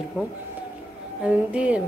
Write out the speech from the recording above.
இருக்கும். அது வந்து.